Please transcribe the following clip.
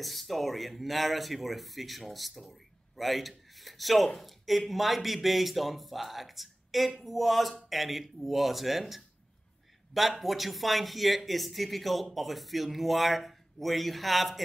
A story, a narrative or a fictional story, right? So it might be based on facts. It was and it wasn't. But what you find here is typical of a film noir where you have